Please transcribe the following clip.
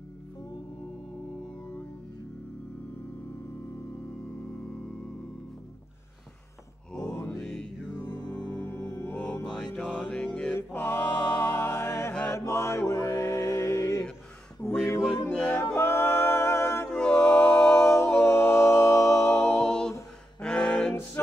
For you. Only you, oh my darling, if I had my way, we would never grow old. And so